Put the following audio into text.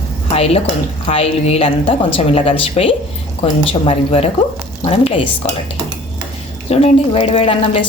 ఆయిల్లో కొంచెం ఆయిల్ గీలంతా కొంచెం ఇలా కలిసిపోయి కొంచెం మరిగే వరకు మనం ఇట్లా వేసుకోవాలండి. చూడండి, వేడి వేడి అన్నం.